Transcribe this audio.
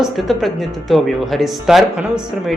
స్థితప్రజ్ఞతతో వ్యవహరిస్తారు. అనవసరమైన